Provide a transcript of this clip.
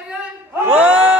Oh!